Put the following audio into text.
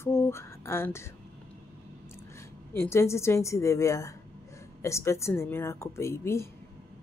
And in 2020, they were expecting a miracle baby.